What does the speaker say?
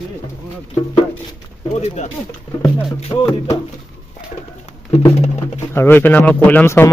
আৰু এইপিনে আমাৰ কল্যাণ শৰ্মা।